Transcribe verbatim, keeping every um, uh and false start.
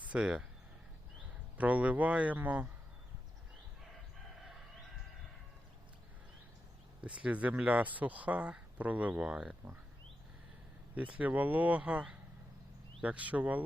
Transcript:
Все. Проливаємо. Якщо земля суха, проливаємо. Якщо волога, якщо волога,